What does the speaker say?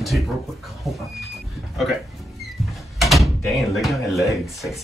Tape real quick. Hold on. Okay. Dang, look at my legs. Sexy.